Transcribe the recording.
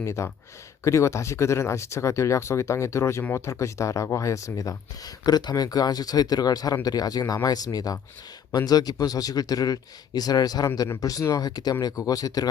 그리고 다시 그들은 안식처가 될 약속의 땅에 들어오지 못할 것이다 라고 하였습니다. 그렇다면 그 안식처에 들어갈 사람들이 아직 남아있습니다. 먼저 기쁜 소식을 들을 이스라엘 사람들은 불순종했기 때문에 그곳에 들어가.